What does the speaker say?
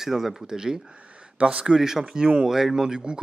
Dans un potager, parce que les champignons ont réellement du goût.